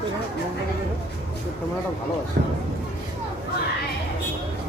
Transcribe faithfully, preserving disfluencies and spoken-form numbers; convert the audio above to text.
ক্যামেরাটা ভালো আছে।